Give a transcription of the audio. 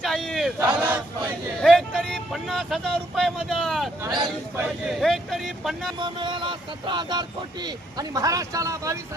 जाहीर. हेक्टरी 50,000 रुपये मदत. हेक्टरी 50 मिळाला 17,000 कोटी आणि महाराष्ट्राला 22.